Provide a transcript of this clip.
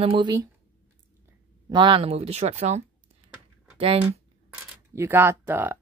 The movie. No, not in the movie, the short film. Then you got the